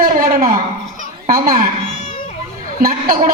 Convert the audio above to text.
ஓடணும். ஆமா, நடக்க கூட.